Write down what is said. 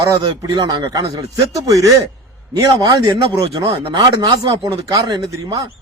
வராத இப்படி எல்லாம் நாங்க காண செத்து போயிரு. நீ எல்லாம் வாழ்ந்து என்ன பிரயோஜனம்? இந்த நாடு நாசமா போனதுக்கு காரணம் என்ன தெரியுமா?